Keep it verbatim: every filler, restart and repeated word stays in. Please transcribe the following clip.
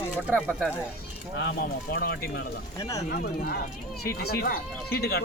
கொட்டுறா பத்தாது. ஆமாம் ஆமாம், போன வாட்டி மேலே தான். சீட்டு சீட்டு சீட்டு காட்டு.